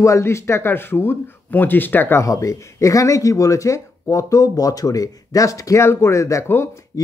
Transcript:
44 টাকার সুদ 25 টাকা হবে। এখানে কি বলেছে, কত বছরে? জাস্ট খেয়াল করে দেখো।